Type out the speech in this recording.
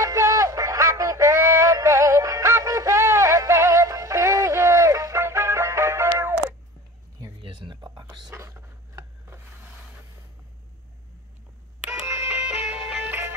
Happy birthday, happy birthday to you. Here he is in the box.